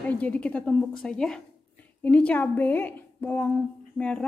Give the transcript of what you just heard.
Jadi kita tumbuk saja. Ini cabai, bawang merah.